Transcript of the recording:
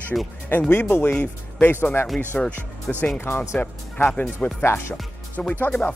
And we believe, based on that research, the same concept happens with fascia. So we talk about